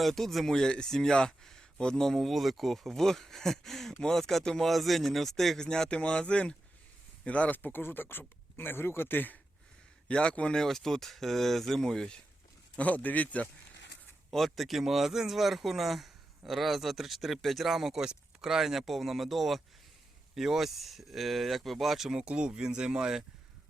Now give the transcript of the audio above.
Тут зимує сім'я в одному вулику в, можна сказати, в магазині. Не встиг зняти магазин. І зараз покажу так, щоб не грюкати, як вони ось тут зимують. О, дивіться, от такий магазин зверху на раз, два, три, чотири, п'ять рамок, ось крайня повна медова. І ось, як ми бачимо, клуб він займає.